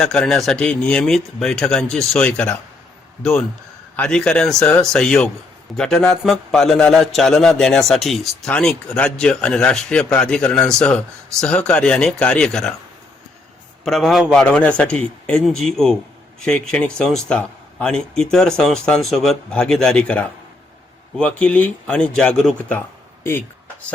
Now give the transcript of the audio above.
करण्यासाठी नियमित बैठकांची सोय करा. 2. अधिकाऱ्यांसह सहयोग. घटनात्मक पालनाला चालना देण्यासाठी स्थानिक, राज्य आणि राष्ट्रीय प्राधिकरणांसह सहकार्याने कार्य करा. प्रभाव वाढवण्यासाठी NGO, शैक्षणिक संस्था आणि इतर संस्थांसोबत भागीदारी करा. वकिली आणि जागरूकता. 1.